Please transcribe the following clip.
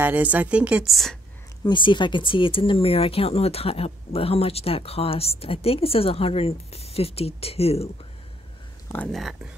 That is, I think it's, let me see if I can see. It's in the mirror. I can't know how much that cost. I think it says 152 on that.